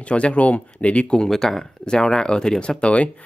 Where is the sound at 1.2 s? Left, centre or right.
Centre.